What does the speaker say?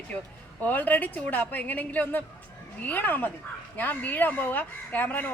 Already ചൂടാ, അപ്പോൾ എങ്ങനെയെങ്കിലും ഒന്ന് വീണാ മതി. ഞാൻ വീഴാൻ പോവുക. ക്യാമറ.